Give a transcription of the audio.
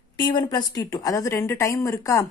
T1 plus T2, அதாவது ரெண்டு time இருக்கா?